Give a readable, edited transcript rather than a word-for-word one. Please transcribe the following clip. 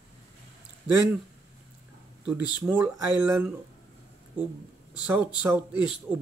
Then to the small island of south-southeast of